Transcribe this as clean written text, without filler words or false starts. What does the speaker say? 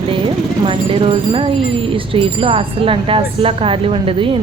Monday రోజున ఈ స్ట్రీట్లో అసలు అంటే అసలు ఖాళీ ఉండదు.